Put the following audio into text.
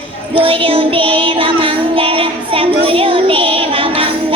Gurudeva Mangalam സഗുരുദേവ.